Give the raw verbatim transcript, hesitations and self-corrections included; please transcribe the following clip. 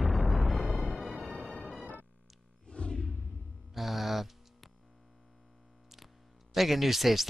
Uh, make a new save state.